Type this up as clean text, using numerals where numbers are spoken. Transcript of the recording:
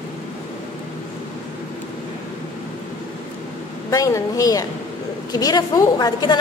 باينة ان هي كبيرة فوق وبعد كده.